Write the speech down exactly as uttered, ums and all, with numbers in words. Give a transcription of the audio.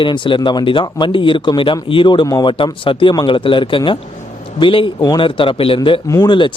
மெயின்டெனன்ஸில் இருந்த வண்டி தான். வண்டி இருக்கும் இடம் ஈரோடு மாவட்டம் சத்தியமங்கலத்தில் இருக்குங்க. விலை ஓனர் தரப்பிலிருந்து மூணு லட்சம்.